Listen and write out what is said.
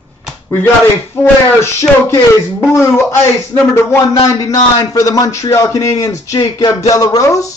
We've got a Flair Showcase Blue Ice number to 199 for the Montreal Canadiens, Jacob de la Rose.